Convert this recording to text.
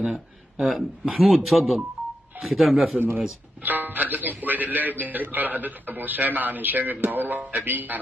محمود تفضل، ختام بقى في المغازي. حدثنا عبيد الله بن سعيد قال حدثنا أبو أسامة عن هشام بن عروة أبيه عن.